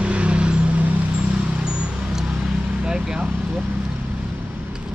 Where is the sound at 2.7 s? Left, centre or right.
Centre.